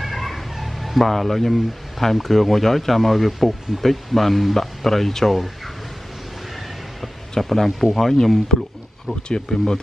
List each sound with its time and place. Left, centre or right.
0.0 s speech: centre
7.3 s speech: centre